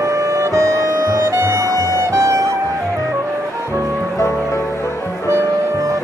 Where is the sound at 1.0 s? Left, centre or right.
Right.